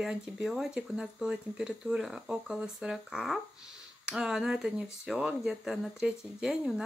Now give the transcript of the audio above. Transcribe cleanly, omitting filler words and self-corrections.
Антибиотик, у нас была температура около 40, но это не все. Где-то на третий день у нас